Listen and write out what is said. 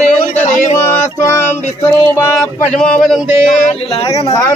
దేవాస్వాం విశ్వరూపా పశుమో వదంతే.